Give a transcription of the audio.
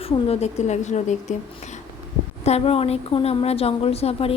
সুন্দর দেখতে লাগছিল দেখতে। তারপর অনেকক্ষণ আমরা জঙ্গল সাফারি।